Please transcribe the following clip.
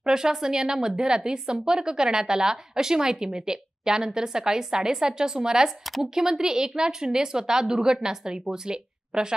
प्रशासन यांना मध्यरात्री संपर्क करण्यात आला अशी माहिती मिळते. त्यानंतर सकाळी 7:30च्या सुमारास मुख्यमंत्री एकनाथ शिंदे स्वतः दुर्घटनास्थळी पोहोचले.